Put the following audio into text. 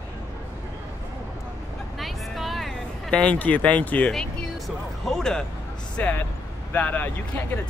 Nice car. Thank you, thank you. Thank you. So Coda said that you can't get a